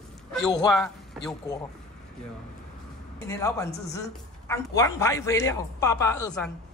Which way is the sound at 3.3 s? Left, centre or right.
Centre.